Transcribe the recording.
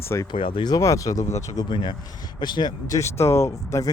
I pojadę i zobaczę, no dlaczego by nie. Właśnie gdzieś to.